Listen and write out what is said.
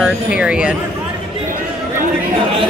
Third period.